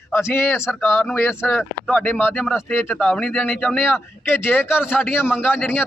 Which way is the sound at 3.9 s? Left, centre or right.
Left.